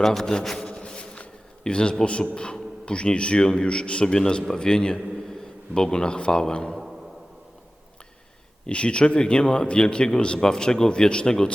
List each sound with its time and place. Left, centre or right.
0.0 s a man's voice: centre
0.7 s a sound: left
2.3 s a man's voice: centre
8.6 s a man's voice: left